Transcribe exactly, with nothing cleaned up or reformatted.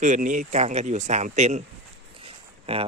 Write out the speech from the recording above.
คืนนี้กางกันอยู่สามเต็นท์ อ่า